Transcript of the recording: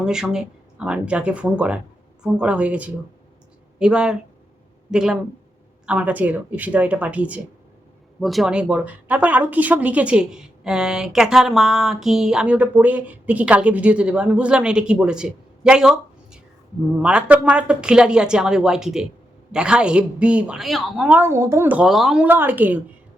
সঙ্গে সঙ্গে আমার যাকে ফোন করার, ফোন করা হয়ে গেছিলো। এবার দেখলাম আমার কাছে এলো, ইপসিতা এটা পাঠিয়েছে, বলছে অনেক বড়। তারপর আরও কী সব লিখেছে, ক্যাথার মা কি, আমি ওটা পড়ে দেখি কালকে ভিডিওতে দেবো। আমি বুঝলাম না এটা কী বলেছে। যাই হোক, মারাত্মক মারাত্মক খিলাড়ি আছে আমাদের ওয়াইটিতে, দেখায় হেব্বি, মানে আমার মতন ধলামুলা আর কে।